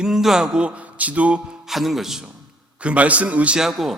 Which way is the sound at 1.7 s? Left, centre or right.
Centre.